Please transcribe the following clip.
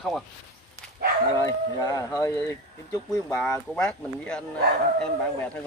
Không à. Rồi, dạ, thôi kính chúc quý ông bà, cô bác mình với anh em bạn bè thân.